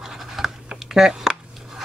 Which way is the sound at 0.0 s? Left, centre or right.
Centre.